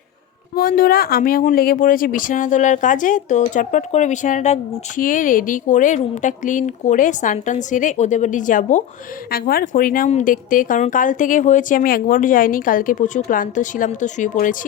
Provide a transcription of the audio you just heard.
বন্ধুরা, আমি এখন লেগে পড়েছি বিছানা তোলার কাজে। তো চটপট করে বিছানাটা গুছিয়ে রেডি করে রুমটা ক্লিন করে স্নান টান সেরে ওদের বাড়ি যাব একবার হরিনাম দেখতে, কারণ কাল থেকে হয়েছে, আমি একবারও যাইনি। কালকে প্রচুর ক্লান্ত ছিলাম, তো শুয়ে পড়েছি।